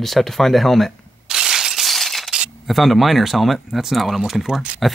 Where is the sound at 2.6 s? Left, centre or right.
Centre.